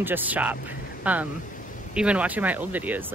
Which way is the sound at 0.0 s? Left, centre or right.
Centre.